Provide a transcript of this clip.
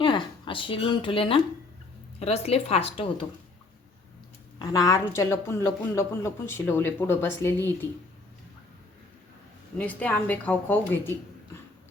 शिलून ठेवले ना, रसले फास्ट होतो. आणि आरूच्या लपून लपून लपून लपून शिलवले. पुढं बसलेली ती नुसते आंबे खाऊ खाऊ घेती.